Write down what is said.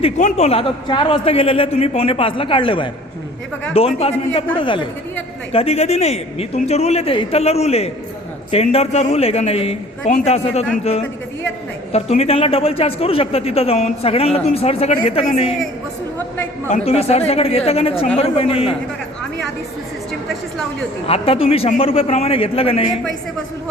ते कोण पावलं? आता 4 वाजता गेलेले, तुम्ही 4:45ला काढले बाहेर. हे बघा, कधी-कधी 2-5 मिनिटं पुढे झाले. कधी कधी येत नाही. कधी कधी नाही, मी तुमचे रूल आहे, ते इथला रूल आहे, टेंडरचा रूल आहे का नाही? कोण तासाचा तुमचं? कधी कधी येत नाही. तर तुम्ही त्यांना डबल चार्ज करू शकता तिथं जाऊन. सगळ्यांना तुम्ही सरसकट घेता का नाही? पैसे वसूल होत नाहीत मग. पण तुम्ही सरसकट घेता का नाही 100 रुपयांनी? हे बघा, आम्ही आधी सिस्टीम तशीच लावली होती. आता तुम्ही 100 रुपये प्रमाणे घेतलं का नाही? ते पैसे वसूल.